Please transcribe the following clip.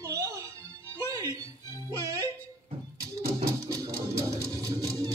Wait, wait.